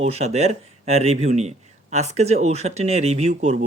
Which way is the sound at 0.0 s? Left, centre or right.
Right.